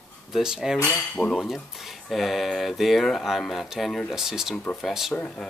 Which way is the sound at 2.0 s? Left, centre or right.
Centre.